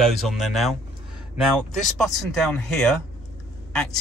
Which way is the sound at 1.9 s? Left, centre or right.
Centre.